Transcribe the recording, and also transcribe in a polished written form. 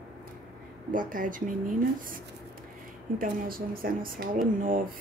Boa tarde, meninas. Então, nós vamos à nossa aula 9.